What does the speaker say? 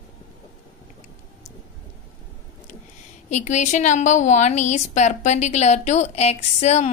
Equation number 1 is perpendicular to x.